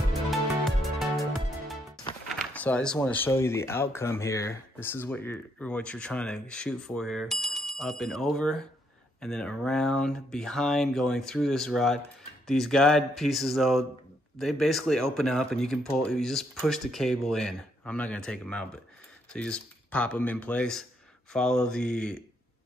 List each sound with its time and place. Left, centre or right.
0.3 s music: centre
2.2 s speech: centre